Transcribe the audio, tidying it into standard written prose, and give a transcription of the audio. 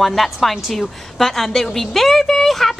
That's fine too. But they would be very, very happy.